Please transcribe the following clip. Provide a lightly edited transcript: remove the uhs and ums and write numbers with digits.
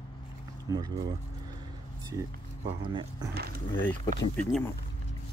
Можливо, ці пагони, я їх потім підніму.